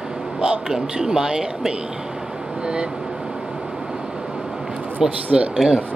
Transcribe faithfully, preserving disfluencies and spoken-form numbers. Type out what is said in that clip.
Welcome to Miami. What's the F?